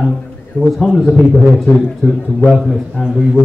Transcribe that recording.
There was hundreds of people here to welcome it, and we will.